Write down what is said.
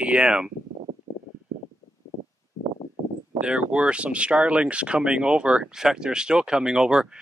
p.m. There were some starlings coming over. In fact, they're still coming over.